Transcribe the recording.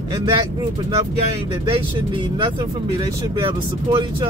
and that group enough game that they shouldn't need nothing from me. They should be able to support each other.